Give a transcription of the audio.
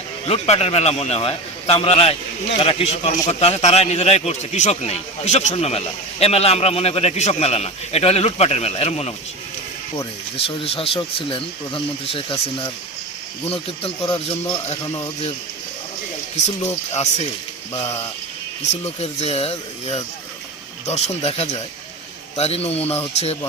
লুটপাটের মেলা মনে হয়। তা আমরা যারা কৃষি কর্মকর্তা আছে তারাই নিজেরাই করছে, কৃষক নেই, কৃষক শূন্য মেলা। এ মেলা আমরা মনে করি কৃষক মেলা না, এটা হলে লুটপাটের মেলা, এরকম মনে হচ্ছে। পরে যে স্বৈরশাসক ছিলেন প্রধানমন্ত্রী শেখ হাসিনার গুণকীর্তন করার জন্য এখনও যে কিছু লোক আছে বা কিছু লোকের যে দর্শন দেখা যায়, তারই নমুনা হচ্ছে।